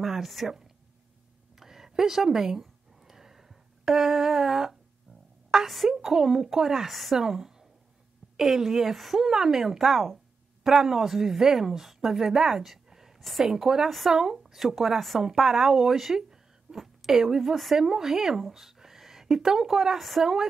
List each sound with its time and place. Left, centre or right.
0.0 s speech: centre
1.5 s a sound: centre
5.5 s speech: centre
6.9 s speech: centre
7.2 s a woman's voice: centre
9.2 s speech: centre
13.8 s speech: centre
14.1 s speech: centre
14.8 s a woman's voice: centre